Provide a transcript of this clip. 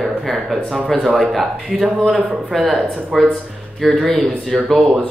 They're a parent, but some friends are like that. You definitely want a friend that supports your dreams, your goals,